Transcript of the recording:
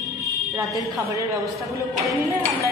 রাতের খাবারের ব্যবস্থাগুলো করে নিলে আমরা।